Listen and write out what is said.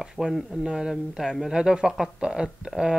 عفوا أنها لم تعمل. هذا فقط.